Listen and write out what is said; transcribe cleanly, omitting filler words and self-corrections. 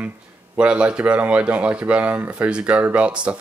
What I like about them, what I don't like about them, if I use a garter belt, stuff